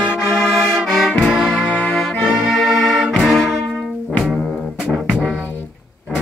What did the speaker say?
(no speech)